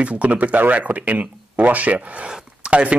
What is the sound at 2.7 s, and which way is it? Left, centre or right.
Speech, right.